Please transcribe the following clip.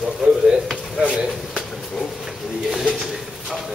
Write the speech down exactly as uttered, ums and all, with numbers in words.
Over there, down there, and you get literally up there.